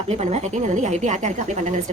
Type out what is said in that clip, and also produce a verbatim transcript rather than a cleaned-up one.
Apply பண்ணுவேன். Again வந்து எப்படி ஹேர் கேருக்கு அப்ளை பண்ணுறாங்க.